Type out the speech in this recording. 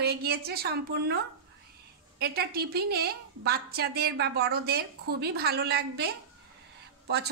হয়ে গিয়েছে সম্পূর্ণ। এটা টিফিনে বাচ্চাদের বা বড়দের খুবই ভালো লাগবে।